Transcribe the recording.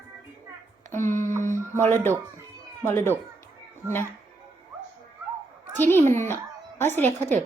มรดก มรดกนะ ที่นี่มันออสเตรเลียเขาจะ